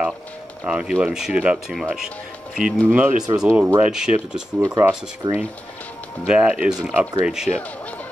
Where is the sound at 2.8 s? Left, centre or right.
Right.